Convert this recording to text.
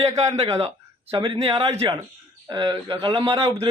ശമരിയക്കാരന്റെ കഥ. ഇന്ന് ഞായറാഴ്ചയാണ്. കള്ളന്മാരെ.